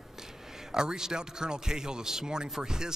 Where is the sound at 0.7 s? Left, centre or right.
Right.